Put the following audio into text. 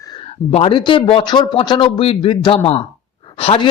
বাড়িতে বছর 95 বৃদ্ধা মা হারিয়ে।